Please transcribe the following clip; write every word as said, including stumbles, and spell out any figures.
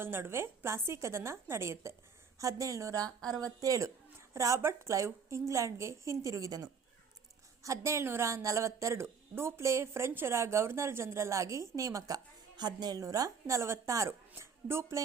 ನಡುವೆ ಪ್ಲಾಸಿ ಕದನ ನಡೆಯುತ್ತೆ. ಹದಿನೇಳುನೂರ ಅರವತ್ತೇಳು ರಾಬರ್ಟ್ ಕ್ಲೈವ್ ಇಂಗ್ಲೆಂಡ್ಗೆ ಹಿಂತಿರುಗಿದನು. ಹದಿನೇಳುನೂರ ನಲವತ್ತೆರಡು ಡೂಪ್ಲೆ ಫ್ರೆಂಚರ ಗವರ್ನರ್ ಜನರಲ್ ಆಗಿ ನೇಮಕ. ಹದಿನೇಳುನೂರ ನಲವತ್ತಾರು ಡೂಪ್ಲೆ.